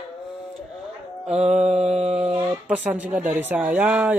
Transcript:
Pesan singkat dari saya.